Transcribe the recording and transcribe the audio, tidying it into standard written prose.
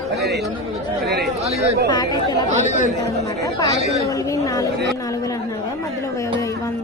పాట అయితే ఇలా పెడుతూ ఉంటారు అనమాట. పాడుతున్న వాళ్ళవి 4000 4000 అంటున్నారు కదా, మధ్యలో 100.